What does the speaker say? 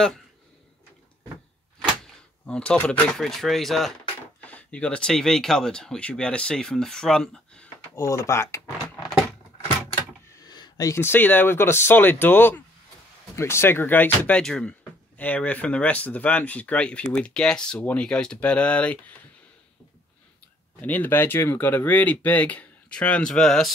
On top of the big fridge freezer, you've got a TV cupboard, which you'll be able to see from the front or the back. Now you can see there we've got a solid door which segregates the bedroom area from the rest of the van, which is great if you're with guests or one of you goes to bed early. And in the bedroom we've got a really big transverse